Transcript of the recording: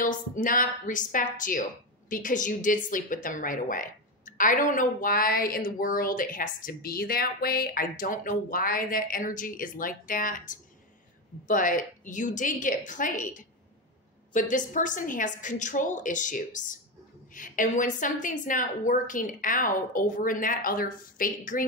Not respect you because you did sleep with them right away. I don't know why in the world it has to be that way. I don't know why that energy is like that, but you did get played. But this person has control issues. And when something's not working out over in that other fake green